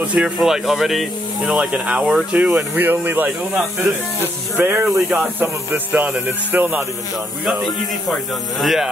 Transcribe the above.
Was here for like already, you know, like an hour or two, and we only like just barely got some of this done, and it's still not even done. We got the easy part done, man. Yeah.